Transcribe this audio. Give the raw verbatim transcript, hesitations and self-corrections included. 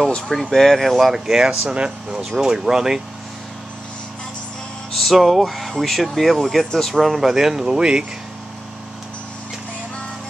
Was pretty bad, had a lot of gas in it, and it was really runny. So we should be able to get this running by the end of the week.